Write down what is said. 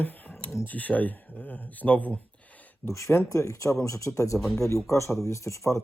Dzisiaj znowu Duch Święty i chciałbym przeczytać z Ewangelii Łukasza, 24.